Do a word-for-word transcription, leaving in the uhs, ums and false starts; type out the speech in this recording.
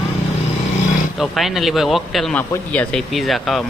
તો ફાઇનલી ભાઈ, ઓકટેલમાં પહોંચી ગયા છે પીઝા ખાવા.